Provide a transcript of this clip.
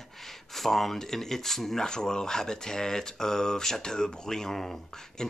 Farmed in its natural habitat of Chateaubriand in